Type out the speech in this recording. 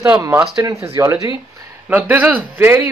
The Master in Physiology. Now this is very,